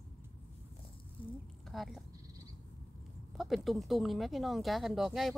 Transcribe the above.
ขาดแล้ว เพราะเป็นตุ่มๆ นี่แหมพี่น้องจ๋า คันดอกใหญ่